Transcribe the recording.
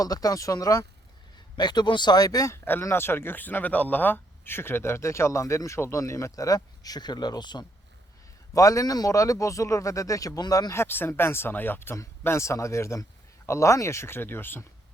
Aldıktan sonra mektubun sahibi elini açar gökyüzüne ve de Allah'a şükreder. Der ki Allah'ın vermiş olduğu nimetlere şükürler olsun. Valinin morali bozulur ve de der ki bunların hepsini ben sana yaptım. Ben sana verdim. Allah'a niye şükrediyorsun?